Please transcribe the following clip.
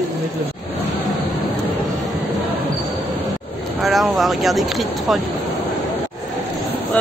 Voilà, on va regarder Creed 3 du coup.